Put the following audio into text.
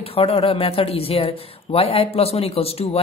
Third order method is here yi plus 1 equals to.